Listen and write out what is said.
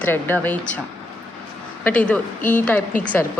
Thread అవే ఇచ్చాం. But ఇది ఈ టైప్ నీకు సరిపోతుంది.